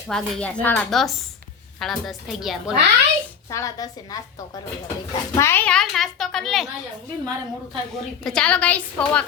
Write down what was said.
વાગી ગયા 10:30, 10:30 થઈ ગયા, બોલો. 10:30એ નાસ્તો કરવો બેઠા. ભાઈ, હાલ નાસ્તો કરી લે. મારે મોડું થાય ગોરી. તો ચાલો ગાઈસ, પૌવા.